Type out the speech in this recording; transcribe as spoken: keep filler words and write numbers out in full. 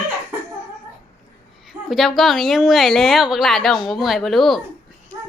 ผู้จับกล้องนี่ยังเมื่อยแล้วบักหลาดองบ่เมื่อยบ่ลูก